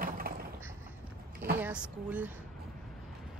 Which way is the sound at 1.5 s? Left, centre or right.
Centre.